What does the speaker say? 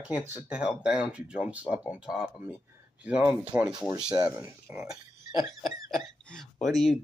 Can't sit the hell down. She jumps up on top of me. She's on me 24/7. What are you